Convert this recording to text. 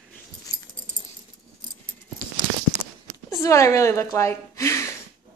This is what I really look like.